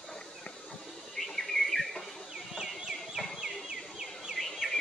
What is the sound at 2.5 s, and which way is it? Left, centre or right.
Fowl, centre.